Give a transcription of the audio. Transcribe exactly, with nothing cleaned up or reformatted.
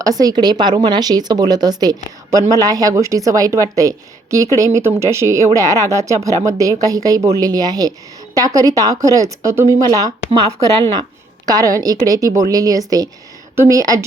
असं इकडे पारू मनाशीच बोलत असते. पण मला ह्या गोष्टीचं वाईट वाटतंय की इकडे मी तुमच्याशी एवढ्या रागाच्या भरामध्ये काही काही बोललेली आहे, त्याकरिता खरंच तुम्ही मला माफ कराल ना? कारण इकडे ती बोललेली असते, तुम्ही.